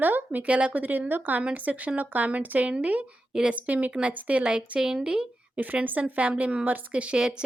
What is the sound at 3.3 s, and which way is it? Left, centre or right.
Speech, centre.